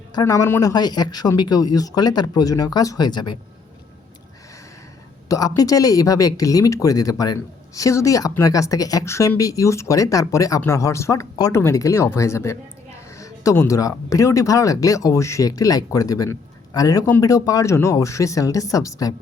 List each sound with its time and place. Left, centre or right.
0.1 s speech: centre
5.3 s speech: centre